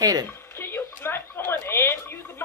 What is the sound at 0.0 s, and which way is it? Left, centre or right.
Speech, right.